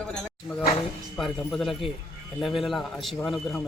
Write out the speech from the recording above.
కావాలి వారి దంపతులకి ఎల్లవేళలా ఆ శివానుగ్రహం.